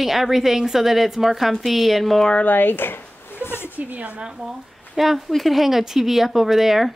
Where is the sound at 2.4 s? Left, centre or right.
Left.